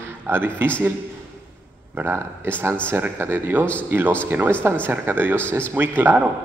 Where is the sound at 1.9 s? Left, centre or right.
Right.